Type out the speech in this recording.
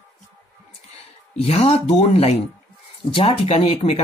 ह्या दोन लाईन ज्या ठिकाणी एकमेकांना